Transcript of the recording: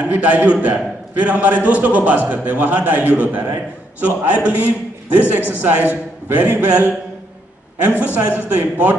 And we dilute that. फिर हमारे दोस्तों को पास करते हैं, वहां डाइल्यूट होता है, right? So I believe this exercise very well emphasizes the importance.